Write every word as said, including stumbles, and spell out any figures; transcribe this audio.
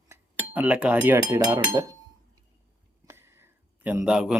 നല്ല കാര്യമായിട്ട് ഇടാറുണ്ട്. എന്താകും?